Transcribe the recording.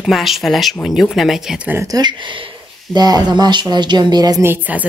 Másfeles mondjuk, nem 1,75-ös, de ez a másfeles gyömbér, ez 400.